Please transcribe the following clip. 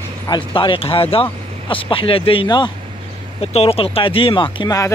على الطريق هذا أصبح لدينا الطرق القديمة كما هذا.